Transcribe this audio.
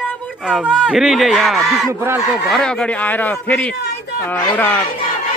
धेरैले यहाँ विष्णु बरालको घर अगाडि आएर फेरि एउटा।